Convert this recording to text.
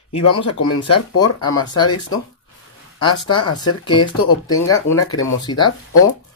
Y vamos a comenzar por amasar esto hasta hacer que esto obtenga una cremosidad o